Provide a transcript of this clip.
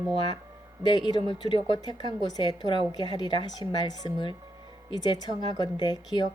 모아 내 이름을 두려고 택한 곳에 돌아오게 하리라 하신 말씀을 이제 청하건대.